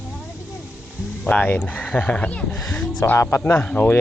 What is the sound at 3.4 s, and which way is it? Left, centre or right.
Speech, left.